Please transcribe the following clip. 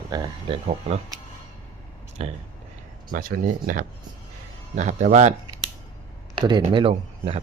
เด่น6เนาะ มาชุดนี้นะครับ แต่ว่า ตัวเด่นไม่ลงนะครับ